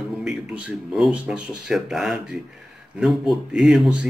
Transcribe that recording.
No meio dos irmãos, na sociedade. Não podemos